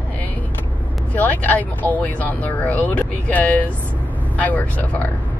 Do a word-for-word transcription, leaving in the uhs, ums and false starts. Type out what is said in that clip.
Hey. I feel like I'm always on the road because I work so far.